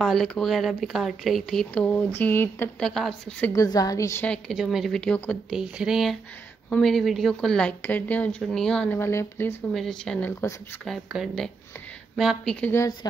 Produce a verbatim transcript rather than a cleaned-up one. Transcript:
पालक वगैरह भी काट रही थी। तो जी तब तक आप सबसे गुजारिश है कि जो मेरी वीडियो को देख रहे हैं वो मेरी वीडियो को लाइक कर दें और जो न्यू आने वाले हैं प्लीज़ वो मेरे चैनल को सब्सक्राइब कर दें। मैं आप ही के घर से।